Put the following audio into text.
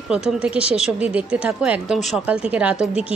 প্রথম থেকে শেষ অবধি দেখতে থাকো, একদম সকাল থেকে রাত অবধি কী।